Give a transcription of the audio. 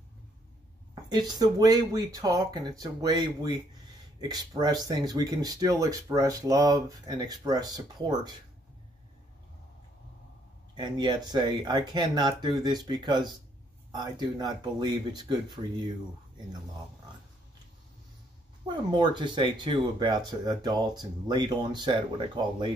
It's the way we talk and it's the way we express things. We can still express love and express support and yet say, I cannot do this because I do not believe it's good for you in the long run. We have more to say, too, about adults and late onset, what I call late